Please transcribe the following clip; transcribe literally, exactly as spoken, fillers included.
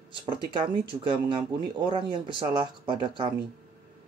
seperti kami juga mengampuni orang yang bersalah kepada kami.